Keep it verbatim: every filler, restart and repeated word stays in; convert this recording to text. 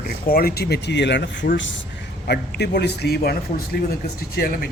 Quality മെറ്റീരിയലാണ്. Full അടിപൊളി സ്ലീവാണ്. Full sleeve നിങ്ങൾക്ക് സ്റ്റിച്ച് ചെയ്യാനുള്ള.